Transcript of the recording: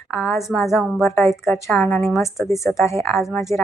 आज माझा उंबरठा इतका छान आणि मस्त दिसत आहे. आज माझी.